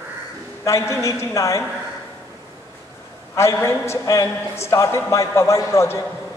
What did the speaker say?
1989, I went and started my Powai project.